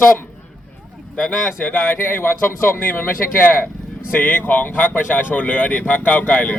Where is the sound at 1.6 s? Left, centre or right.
Left.